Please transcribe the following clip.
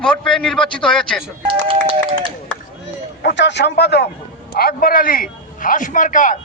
Vote পেয়ে নির্বাচিত হয়েছেন। প্রচার সম্পাদক আকবর আলী হাঁসমার্কা।